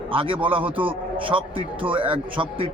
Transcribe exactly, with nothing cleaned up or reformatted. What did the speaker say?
আগে বলা হতো সব তীর্থ এক, সব তীর্থ।